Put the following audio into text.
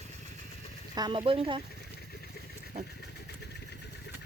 พามาเบิ่งค่ะ